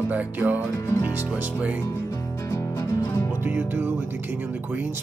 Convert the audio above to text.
Backyard, East West Wing. What do you do with the king and the queen's?